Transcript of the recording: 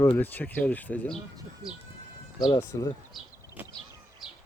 Böyle çeker işte canım. Velhasılı.